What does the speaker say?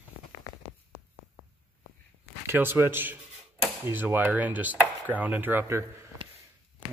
Kill switch, easy to wire in, just ground interrupter.